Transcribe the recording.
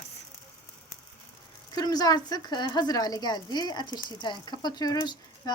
Kürümüz artık hazır hale geldi. Ateşi kapatıyoruz ve